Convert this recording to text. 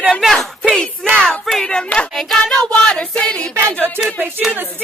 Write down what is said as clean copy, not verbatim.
Freedom now, peace now, freedom now. Ain't got no water, city, bend your toothpaste, Ulysses.